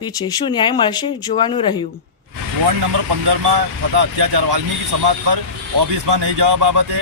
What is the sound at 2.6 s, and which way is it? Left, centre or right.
Speech, right.